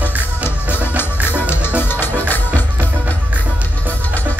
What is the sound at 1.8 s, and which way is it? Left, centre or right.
Music, left.